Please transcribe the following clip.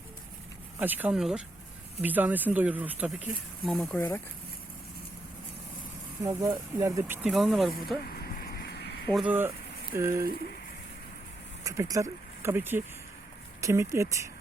Aç kalmıyorlar. Biz de annesini doyururuz tabii ki mama koyarak. Biraz da ileride piknik alanı var burada. Orada da köpekler tabii ki kemik, et.